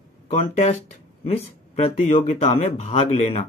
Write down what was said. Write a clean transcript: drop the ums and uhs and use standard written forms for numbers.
Contest means प्रतियोगिता में भाग लेना।